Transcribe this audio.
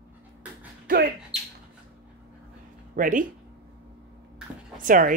Good. Ready? Sorry.